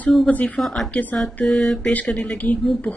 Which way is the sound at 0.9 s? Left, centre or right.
Left.